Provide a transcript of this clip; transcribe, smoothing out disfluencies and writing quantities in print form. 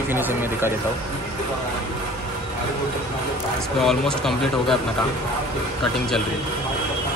Finishing में दिखा देता हूँ। इस पर ऑलमोस्ट कंप्लीट हो गया अपना काम, कटिंग चल रही है।